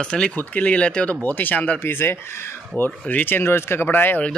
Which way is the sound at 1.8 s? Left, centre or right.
Left.